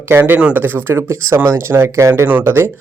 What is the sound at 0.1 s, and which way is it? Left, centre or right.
Speech, right.